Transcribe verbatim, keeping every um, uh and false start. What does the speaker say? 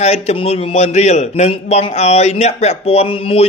េត្តចំនួនមួយម៉ឺនរៀល និងបង់ឲ្យអ្នកពាក់ព័ន្ធមួយ។